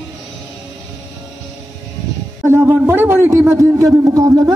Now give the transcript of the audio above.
11 बड़ी बड़ी टीमें थी इनके भी मुकाबले में।